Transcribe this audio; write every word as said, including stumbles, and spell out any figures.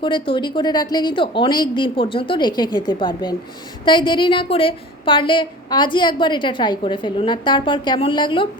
করে তৈরি করে রাখলে কিন্তু অনেক দিন পর্যন্ত রেখে খেতে পারবেন। তাই দেরি না করে পারলে আজই একবার এটা ট্রাই করে ফেলুন, আর তারপর কেমন লাগলো।